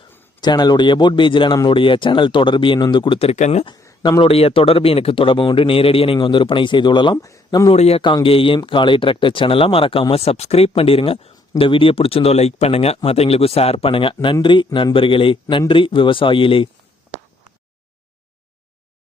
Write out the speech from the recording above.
சேனலுடைய எபோட் பேஜில் நம்மளுடைய சேனல் தொடர்பு எண் வந்து கொடுத்துருக்கேங்க. நம்மளுடைய தொடர்பு எனக்கு தொடர்பு கொண்டு நேரடியாக நீங்கள் வந்து விற்பனை செய்து கொள்ளலாம். நம்மளுடைய காங்கேயம் காலை டிராக்டர் சேனலை மறக்காமல் சப்ஸ்கிரைப் பண்ணிடுங்க. இந்த வீடியோ பிடிச்சிருந்தோ லைக் பண்ணுங்கள், மற்றவங்களுக்கும் ஷேர் பண்ணுங்கள். நன்றி நண்பர்களே, நன்றி விவசாயிகளே.